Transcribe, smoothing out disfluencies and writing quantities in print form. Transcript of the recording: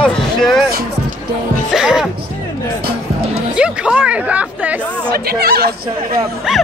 You choreographed this! I did not! Turn it up.